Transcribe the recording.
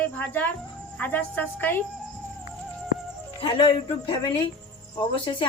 হাজার হাজার subscribe. Hello YouTube family, অবশেষে।